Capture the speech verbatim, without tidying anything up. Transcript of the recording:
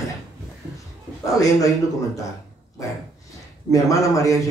Estaba leyendo ahí un documental. Bueno, mi hermana María dice,